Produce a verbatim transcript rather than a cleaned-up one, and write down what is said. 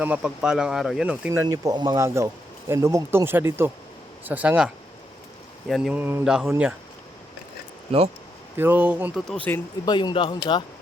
Mapagpalang araw. Yan o, tingnan niyo po ang mangagaw. Yan, lumugtong siya dito sa sanga. Yan yung dahon niya. No? Pero kung tutuusin, iba yung dahon sa